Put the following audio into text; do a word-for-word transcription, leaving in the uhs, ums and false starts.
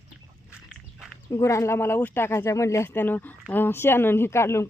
गुरांना मला ऊस टाकायचा म्हणले असत्यानं, शेणन हे काढून.